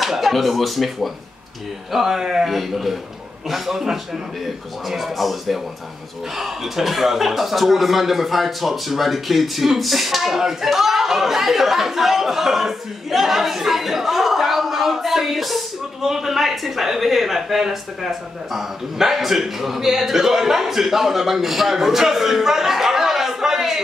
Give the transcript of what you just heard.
You know the Will Smith one? Yeah. Oh, yeah. Yeah, you know the. That's old fashioned. Yeah, because I was there one time as well. The tech guys. To all the man them with high tops eradicated. You know, down mountain. The one with the night tip, like over here, like bare Leicester guys have that. I don't know. Night tip? Yeah, they got a night tip. That one I banged in private. Just in private. I got that in private.